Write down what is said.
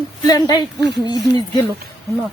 প্ল্যানটাই miss গেল।